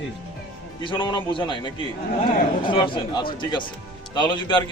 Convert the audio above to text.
পিছনে মনে হয় বোঝা নাই নাকি? বুঝতে পারছেন? আচ্ছা ঠিক আছে, তাহলে যদি আর।